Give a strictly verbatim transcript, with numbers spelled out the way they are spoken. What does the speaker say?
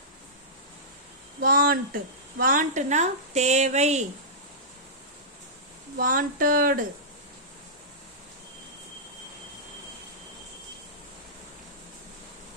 Want, வாண்ட்னா தேவை. Wanted.